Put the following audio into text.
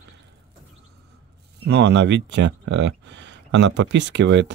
Ну, она, видите, она попискивает.